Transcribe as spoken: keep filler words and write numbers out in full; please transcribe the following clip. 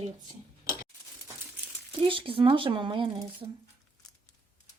Трішки змажемо майонезом.